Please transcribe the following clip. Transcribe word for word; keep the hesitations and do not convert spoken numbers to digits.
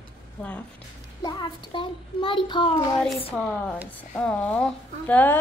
Laughed. Laughed by Muddy Paws. Muddy Paws. Aw. The